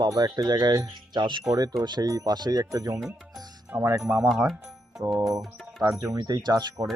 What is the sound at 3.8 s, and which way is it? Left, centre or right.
Speech, right.